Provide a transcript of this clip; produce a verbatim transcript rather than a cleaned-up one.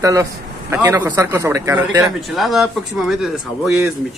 Aquí en Ojos Arcos sobre carretera. Michelada, próximamente de sabores.